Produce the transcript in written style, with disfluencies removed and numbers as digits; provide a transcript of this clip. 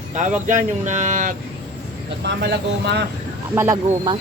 Tawag dyan yung nagmamalagoma. Malagoma.